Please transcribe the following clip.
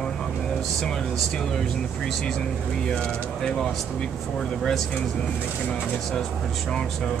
It was similar to the Steelers in the preseason. They lost the week before to the Redskins, and they came out against us pretty strong. So.